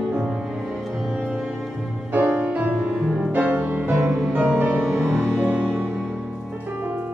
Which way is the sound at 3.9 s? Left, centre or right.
Right.